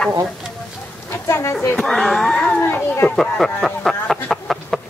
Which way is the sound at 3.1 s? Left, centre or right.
Centre.